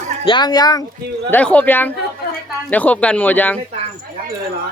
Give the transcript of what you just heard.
ยัง ได้ครบยัง ได้ครบกันหมดยัง อย่างอื่นเหรอ?